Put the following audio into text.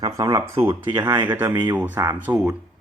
ครับสำหรับสูตรที่จะให้ก็จะมีอยู่ 3 สูตร